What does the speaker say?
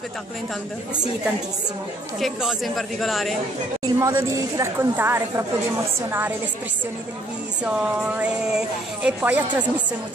Spettacolo intanto? Sì, tantissimo. Che cosa in particolare? Il modo di raccontare, proprio di emozionare, le espressioni del viso e poi ha trasmesso emozioni.